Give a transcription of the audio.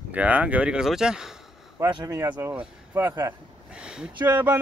Га, говори, как зовут тебя? Паша меня зовут. Паха. Ну чё, я?